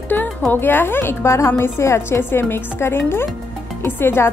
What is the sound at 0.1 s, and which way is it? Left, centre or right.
Speech, left.